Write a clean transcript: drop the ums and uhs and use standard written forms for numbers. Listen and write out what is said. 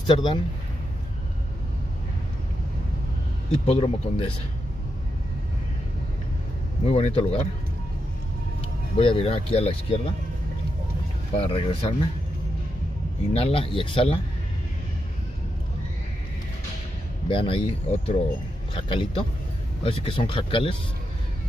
Ámsterdam, Hipódromo Condesa. Muy bonito lugar. Voy a virar aquí a la izquierda para regresarme. Inhala y exhala. Vean ahí otro jacalito. Así que son jacales.